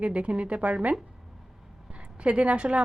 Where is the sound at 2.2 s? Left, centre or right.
Right.